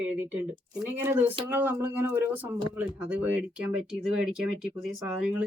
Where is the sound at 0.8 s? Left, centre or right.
Centre.